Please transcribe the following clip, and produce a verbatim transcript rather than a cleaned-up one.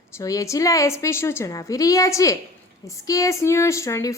જોઈએ જિલ્લા એસપી શું જણાવી રહ્યા છે. SKS news twenty.